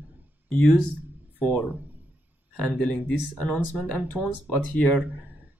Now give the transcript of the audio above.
used for handling this announcement and tones, but here.